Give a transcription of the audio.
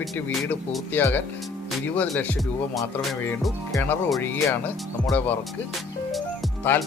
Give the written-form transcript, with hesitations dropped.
Feet വീട് പൂർത്തിയാകാൻ 20 ലക്ഷം രൂപ മാത്രമേ വേണ്ടൂ. കിണർ ഒഴികെയാണ് നമ്മുടെ വർക്ക്.